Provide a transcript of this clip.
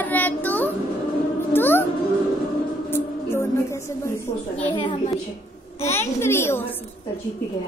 रहा है तू दोनों कैसे ये है हमारी एंग्री ओसी। दलजीत भी गया।